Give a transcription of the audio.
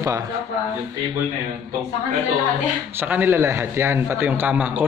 Pa. Yung table na yun. Sa kanila lahat yan. Sa kanila lahat yan, pati yung kama.